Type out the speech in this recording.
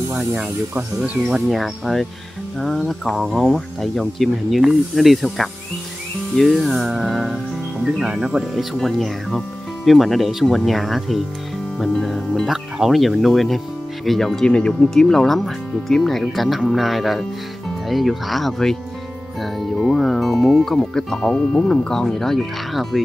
Qua nhà Vũ coi thử xung quanh nhà coi nó còn không á, tại dòng chim này hình như nó đi theo cặp với không biết là nó có để xung quanh nhà không. Nếu mà nó để xung quanh nhà thì mình bắt tổ nó về mình nuôi anh em. Cái dòng chim này Vũ cũng kiếm lâu lắm rồi, Vũ kiếm này cũng cả năm nay rồi để Vũ thả Harvey. Vũ muốn có một cái tổ 4-5 con gì đó Vũ thả Harvey.